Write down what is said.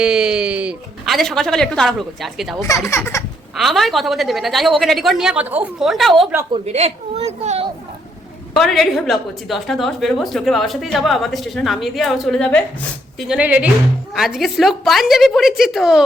আজ সকাল সকাল একটু তাড়াহুড়ো করছে, আজকে যাবো বাড়িতে, আমায় কথা বলতে দেবে না। যাই হোক, ওকে রেডি করে নিয়ে কথা, ও ফোনটা ও ব্লক করবে রে। পরে রেডি হয়ে ব্লক করছি। 10:10 বেরোবো, শ্লোকের বাবার সাথেই যাবো, আমাদের স্টেশনে নামিয়ে দিয়ে আবার চলে যাবে। তিনজনেই রেডি। আজকে শ্লোক পাঞ্জাবি পরেছে তো।